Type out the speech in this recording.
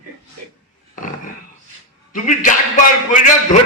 তুমি ডাকবার কইরা।